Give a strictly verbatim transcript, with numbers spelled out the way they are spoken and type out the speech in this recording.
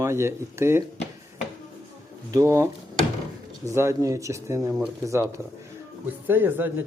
Має йти до задньої частини амортизатора. Ось це є задня.